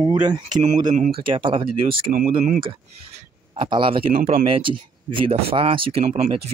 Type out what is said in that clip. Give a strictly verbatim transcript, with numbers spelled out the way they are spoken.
Pura, que não muda nunca, que é a palavra de Deus, que não muda nunca. A palavra que não promete vida fácil, que não promete